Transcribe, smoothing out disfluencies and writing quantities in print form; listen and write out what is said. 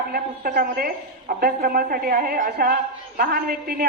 आपल्या पुस्तकामध्ये अभ्यासक्रमासाठी आहे. अशा महान व्यक्तीने.